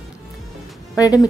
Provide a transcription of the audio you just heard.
ଏଇଟା।